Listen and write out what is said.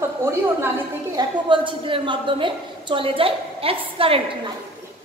অরীয় নালী থেকে অ্যাপোবল ছিদ্রের মাধ্যমে চলে যায় এক্সকারেন্ট নালীতে।